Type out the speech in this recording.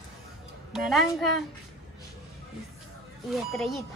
Naranja y estrellita.